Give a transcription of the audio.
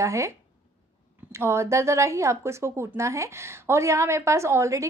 है और दरदरा ही आपको इसको कूटना है। और यहाँ मेरे पास ऑलरेडी